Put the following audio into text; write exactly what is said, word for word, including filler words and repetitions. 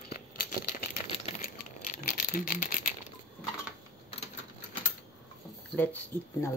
Let's eat na.